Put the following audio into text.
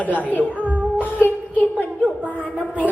ได้ลูก กินเหมือนอยู่บ้านนะแม่